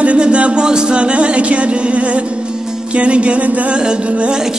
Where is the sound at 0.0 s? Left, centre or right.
Right.